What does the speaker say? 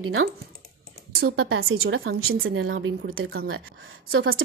அப்படின்னா super பேசேஜோட functions என்னெல்லாம் அப்படின்னு கொடுத்துருக்காங்க. So first.